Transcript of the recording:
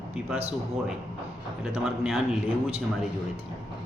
પીપાસુ હોય એટલે તમારે જ્ઞાન લેવું છે મારી જોડેથી.